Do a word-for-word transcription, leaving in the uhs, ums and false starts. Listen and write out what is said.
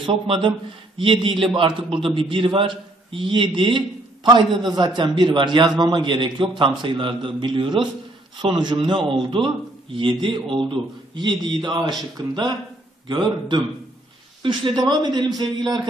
Sokmadım. yedi ile artık burada bir bir var. yedi. Payda da zaten bir var. Yazmama gerek yok. Tam sayılarda biliyoruz. Sonucum ne oldu? yedi oldu. yediyi de A şıkkında gördüm. üç ile devam edelim sevgili arkadaşlar.